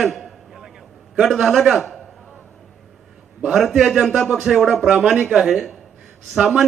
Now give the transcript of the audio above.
Cut झाला का? भारतीय जनता पक्ष एवढा प्रामाणिक आहे, सामान्य.